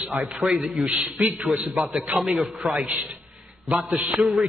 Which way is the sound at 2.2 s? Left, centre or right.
Centre.